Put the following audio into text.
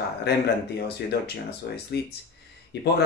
Rembrandt je osvjedočio na svojoj slici. I povrat.